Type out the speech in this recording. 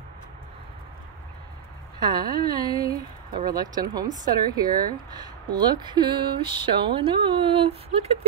Hi, a reluctant homesteader here. Look who's showing off. Look at